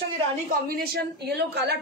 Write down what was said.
সঙ্গে রানী combination, yellow colour.